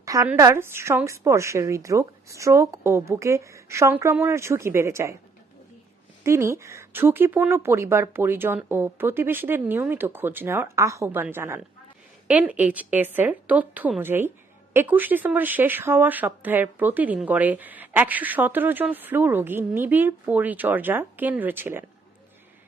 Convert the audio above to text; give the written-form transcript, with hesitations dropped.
ঠান্ডার সংস্পর্শে হৃদরোগ, স্ট্রোক ও বুকে সংক্রমণের ঝুঁকি বেড়ে যায়। তিনি ঝুঁকিপূর্ণ পরিবার, পরিজন ও প্রতিবেশীদের নিয়মিত খোঁজ নেওয়ার আহ্বান জানান। এনএইচএস এর তথ্য অনুযায়ী 21 ডিসেম্বর শেষ হওয়া সপ্তাহের প্রতিদিন গড়ে 117 জন ফ্লু রোগী নিবিড় পরিচর্যা কেন্দ্রে ছিলেন।